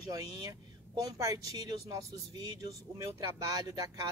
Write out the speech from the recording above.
Joinha, compartilhe os nossos vídeos, o meu trabalho da Casa.